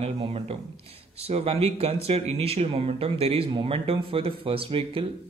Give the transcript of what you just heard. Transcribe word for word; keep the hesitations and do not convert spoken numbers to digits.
Momentum. So when we consider initial momentum, there is momentum for the first vehicle.